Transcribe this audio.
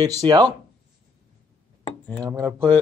HCl. And I'm going to put